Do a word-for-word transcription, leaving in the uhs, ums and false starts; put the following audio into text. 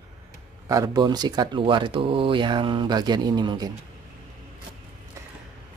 Karbon sikat luar itu yang bagian ini mungkin.